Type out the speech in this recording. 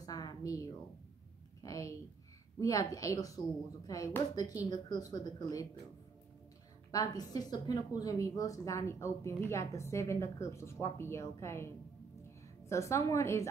Sign, male. Okay. We have the Eight of Swords, okay? What's the King of Cups for the collective? About the Six of Pentacles in reverse is out in the open. We got the Seven of Cups of Scorpio, okay? So someone is